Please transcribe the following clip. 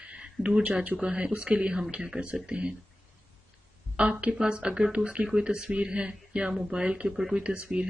दूर जा चुका है, उसके लिए हम क्या कर सकते हैं। आपके पास अगर तो उसकी कोई तस्वीर है या मोबाइल के ऊपर कोई तस्वीर।